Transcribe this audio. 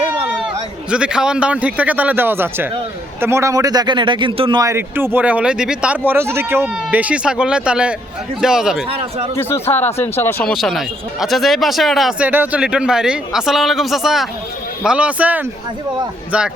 যদি খাওয়ান দাওয়ান ঠিক থাকে তাহলে দেওয়া যাচ্ছে। তো মোটামুটি দেখেন এটা কিন্তু 9-এর একটু উপরে হলেই দিবি। তারপরেও যদি কেউ বেশি ছাগল নেয় তাহলে দেওয়া যাবে, কিছু ছাড় আছে ইনশাল্লাহ, সমস্যা নাই। আচ্ছা, যে এই পাশে এটা আছে, এটা হচ্ছে লিটন ভাইরি। আসসালামু আলাইকুম চাচা, ভালো আছেন? যাক।